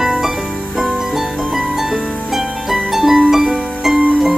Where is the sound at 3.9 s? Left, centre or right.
Right.